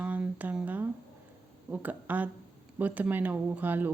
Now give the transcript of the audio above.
ప్రశాంతంగా ఒక అద్భుతమైన ఊహలు.